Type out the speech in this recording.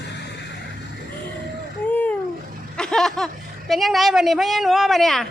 เป็นยังไงบัดนี้พ่อใหญ่หนูบัดเนี่ย